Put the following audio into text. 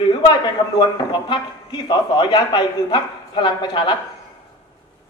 หรือว่าไปคำนวณของพรรคที่สสย้ายไปคือพรรคพลังประชารัฐ